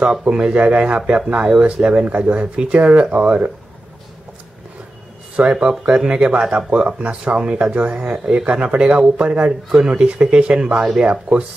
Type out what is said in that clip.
तो आपको मिल जाएगा यहाँ पे अपना iOS 11 का जो है फीचर। और स्वाइप अप करने के बाद आपको अपना Xiaomi का जो है ये करना पड़ेगा। ऊपर का कोई नोटिफिकेशन बार भी आपको।